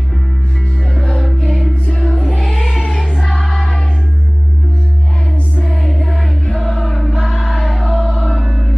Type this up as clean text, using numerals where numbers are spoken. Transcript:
So look into his eyes and say that you're my only.